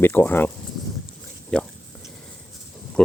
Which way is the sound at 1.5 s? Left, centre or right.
Centre.